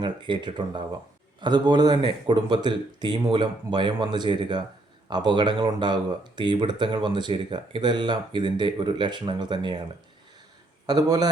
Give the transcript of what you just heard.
ഏറ്റിട്ടുണ്ടാവാം. അതുപോലെ തന്നെ കുടുംബത്തിൽ തീ മൂലം ഭയം വന്നു ചേരുക, അപകടങ്ങളുണ്ടാവുക, തീപിടുത്തങ്ങൾ വന്നു ചേരുക, ഇതെല്ലാം ഇതിൻ്റെ ഒരു ലക്ഷണങ്ങൾ തന്നെയാണ്. അതുപോലെ.